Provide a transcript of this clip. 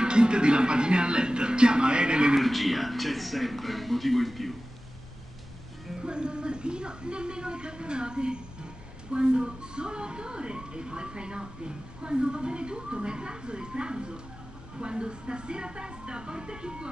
Kit di lampadine a LED. Chiama Enel Energia. C'è sempre un motivo in più. Quando al mattino nemmeno le cannonate. Quando solo 8 ore e poi fai notte. Quando va bene tutto, ma il pranzo è il pranzo. Quando stasera festa, porta chi vuoi.